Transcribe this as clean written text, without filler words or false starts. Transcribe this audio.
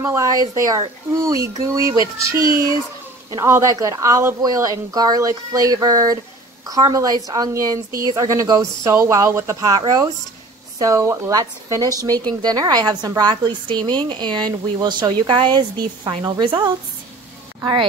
Caramelized. They are ooey gooey with cheese and all that good olive oil and garlic flavored caramelized onions. These are going to go so well with the pot roast. So let's finish making dinner. I have some broccoli steaming and we will show you guys the final results. All right.